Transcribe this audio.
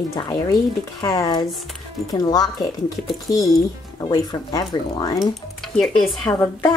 Diary because you can lock it and keep the key away from everyone. Here is how the back.